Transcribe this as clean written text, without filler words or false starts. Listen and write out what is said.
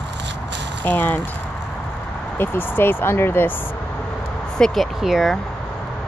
And if he stays under this thicket here,